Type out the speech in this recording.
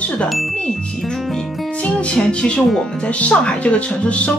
市的密集主义。金钱其实我们在上海这个城市生。